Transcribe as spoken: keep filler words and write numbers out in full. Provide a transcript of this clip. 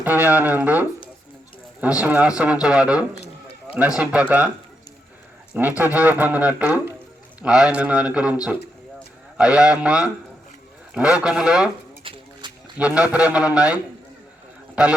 నందు విశ్వాసముంచువాడు నశింపక నిత్య జీవ పొందినట్టు ఆయనను అనుకరించు. అయ్యా అమ్మ, లోకములో ఎన్నో ప్రేమలున్నాయి. తల్లి.